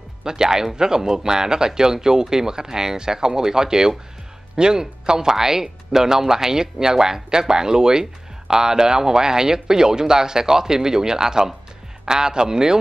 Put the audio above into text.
Nó chạy rất là mượt mà, rất là trơn tru khi mà khách hàng sẽ không có bị khó chịu. Nhưng không phải Denon là hay nhất nha các bạn, các bạn lưu ý. Denon không phải là hay nhất. Ví dụ chúng ta sẽ có thêm ví dụ như là Atom. Atom nếu